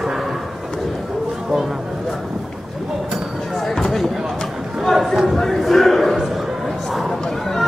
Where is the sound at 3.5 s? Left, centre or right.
Centre.